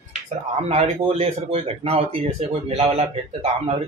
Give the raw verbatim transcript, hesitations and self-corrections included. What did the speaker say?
Sir, आम नागरिकों के लिए सर कोई घटना होती है, जैसे कोई मेला वेला फेंकते तो आम नागरिक।